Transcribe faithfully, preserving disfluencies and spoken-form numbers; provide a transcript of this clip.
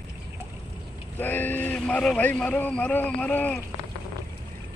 जय मारो भाई, मारो मारो मारो।